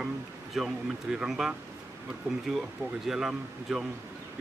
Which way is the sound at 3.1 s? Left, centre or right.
Centre.